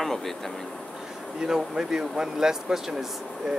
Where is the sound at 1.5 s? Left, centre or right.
Centre.